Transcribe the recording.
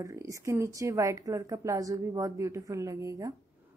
इसके नीचे white colour का प्लाजो भी बहुत ब्यूटीफुल लगेगा।